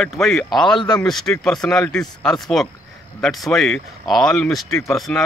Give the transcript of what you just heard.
That why all the mystic personalities are spoke. That's why all mystic personalities.